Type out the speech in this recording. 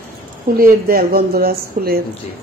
ফুলের দেয়াল, গন্ধরাজ ফুলের।